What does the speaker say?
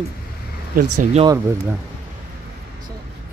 El señor, ¿verdad?